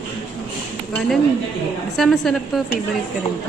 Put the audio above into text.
Alam, basta masarap to. Favorite ko rin to.